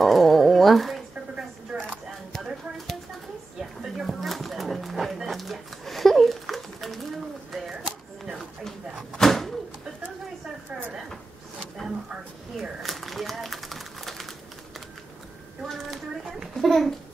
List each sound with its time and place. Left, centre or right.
0.0 s dog: centre
1.7 s a sound: centre
4.1 s music: centre
7.5 s a sound: centre
9.1 s door: centre
12.5 s crumpling: centre
16.6 s babbling: centre